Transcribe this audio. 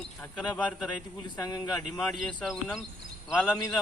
అఖిల భారత రైతు కూలీ సంఘంగా డిమాండ్ చేస్తూ ఉన్నాం. వాళ్ళ మీద.